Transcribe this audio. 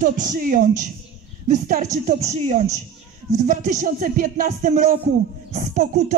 To przyjąć. Wystarczy to przyjąć. W 2015 roku spokutowano.